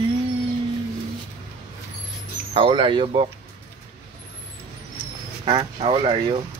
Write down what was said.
How old are you, Bok? Huh? How old are you?